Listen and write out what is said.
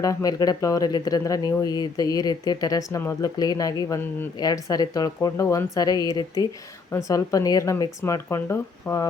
ಮೇಲ್ಗಡೆ ಫ್ಲವರಲ್ಲಿ ಇದ್ರಂದ್ರೆ ನೀವು ಈ ರೀತಿ ಟೆರೆಸ್ನ ಮೊದಲು ಕ್ಲೀನಾಗಿ ಒಂದು ಎರಡು ಸಾರಿ ತೊಳ್ಕೊಂಡು ಒಂದು ಸಾರಿ ಈ ರೀತಿ ಒಂದು ಸ್ವಲ್ಪ ನೀರನ್ನ ಮಿಕ್ಸ್ ಮಾಡಿಕೊಂಡು.